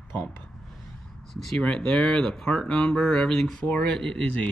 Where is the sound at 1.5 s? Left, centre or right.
Left.